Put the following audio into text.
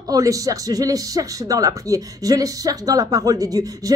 On les cherche, je les cherche dans la prière, je les cherche dans la parole de Dieu. Je